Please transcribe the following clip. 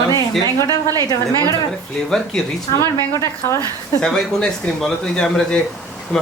মানে ম্যাঙ্গোটা ভালো, এটা ভালো। ম্যাঙ্গোটা ফ্লেভার কি রিচ। আমার ম্যাঙ্গোটা খাওয়া। সবাই কোন আইসক্রিম বলো তো? এই যে আমরা যে।